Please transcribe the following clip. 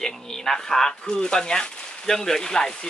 อย่างนี้นะคะ คือตอนนี้ยังเหลืออีกหลายชิ้น